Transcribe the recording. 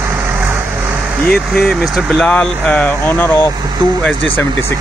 ये थे mister Bilal, owner of 2 SD76।